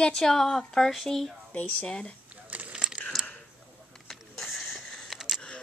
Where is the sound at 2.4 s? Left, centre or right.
Right.